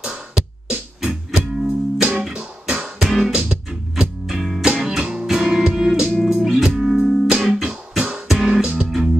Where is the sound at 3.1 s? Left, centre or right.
Centre.